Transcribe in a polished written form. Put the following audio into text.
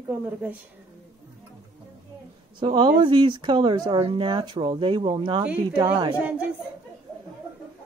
Color kashan. So all of these colors are natural. They will not be dyed.